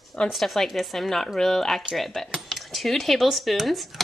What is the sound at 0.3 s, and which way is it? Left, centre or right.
A woman's voice, centre.